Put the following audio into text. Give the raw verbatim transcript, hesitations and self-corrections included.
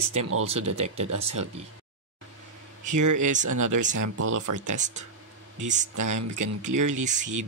System also detected as healthy. Here is another sample of our test. This time we can clearly see.